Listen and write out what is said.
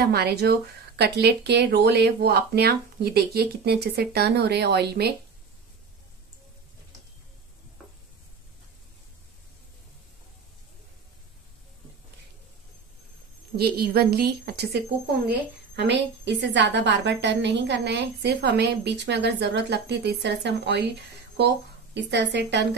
हमारे जो कटलेट के रोल है वो अपने आप, ये देखिए कितने अच्छे से टर्न हो रहे हैं ऑयल में। ये इवनली अच्छे से कुक होंगे। हमें इसे ज्यादा बार बार टर्न नहीं करना है, सिर्फ हमें बीच में अगर जरूरत लगती है तो इस तरह से हम ऑयल को इस तरह से टर्न।